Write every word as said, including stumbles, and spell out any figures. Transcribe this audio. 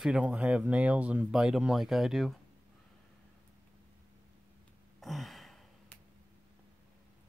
If you don't have nails and bite them like I do.